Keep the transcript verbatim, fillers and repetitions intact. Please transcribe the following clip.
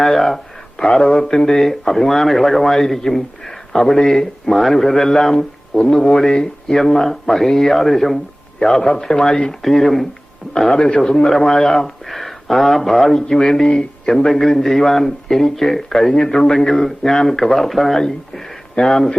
ഭാരതത്തിന്റെ അഭിമാന ഘടകമായിരിക്കും. അവിടെ മാനുഷരെല്ലാം ഒന്നുപോലെ എന്ന മഹനീയാദർശം യാഥാർത്ഥ്യമായി തീരും. ആദർശസുന്ദരമായ ആ ഭാവിക്ക് വേണ്ടി എന്തെങ്കിലും ചെയ്യുവാൻ എനിക്ക് കഴിഞ്ഞിട്ടുണ്ടെങ്കിൽ ഞാൻ കൃതാർത്ഥനായി. ഞാൻ.